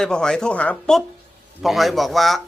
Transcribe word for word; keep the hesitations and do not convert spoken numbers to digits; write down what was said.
พ่อหอยโทรหาปุ๊บพ่อหอยบอกว่า